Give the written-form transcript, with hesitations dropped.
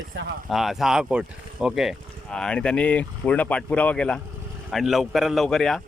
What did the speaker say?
हां, 6 coat. Okay. आणि त्यांनी पूर्ण पाठपुरावा केला आणि लवकरात लवकर या.